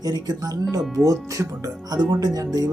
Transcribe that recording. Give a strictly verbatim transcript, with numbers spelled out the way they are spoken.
എനിക്ക് നല്ല ബോധ്യമുണ്ട്. അതുകൊണ്ട് ഞാൻ ദൈവ.